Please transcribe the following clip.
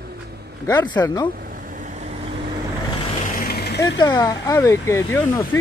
Garzas, ¿no? Esta ave que Dios nos